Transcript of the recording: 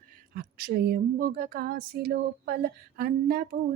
అక్షయంబుగ కాశీలోపల Annapurna.